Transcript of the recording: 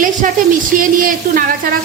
তেলের সাথে মিশিয়ে নিয়ে একটু নাড়াচাড়া।